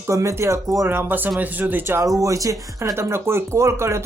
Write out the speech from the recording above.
ગમે ત્યારે કોલ લાંબા સમય સુધી ચાલુ હોય છે અને તમને કોઈ કોલ કરે.